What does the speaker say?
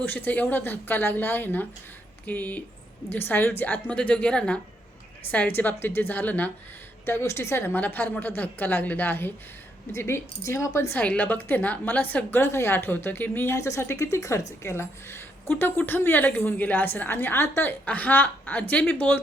गोष्टीचा एवढा धक्का लागला आहे ना की जे साहिल जे आतमध्ये जो गेला ना, साहिलच्या बाबतीत जे झालं ना, त्या गोष्टीचा ना मला फार मोठा धक्का लागलेला आहे. म्हणजे मी जेव्हा पण साहिलला बघते ना, मला सगळं काही आठवतं की मी ह्याच्यासाठी किती खर्च केला, कुठं कुठं मी याला घेऊन गेले असेल. आणि आता हा जे मी बोल.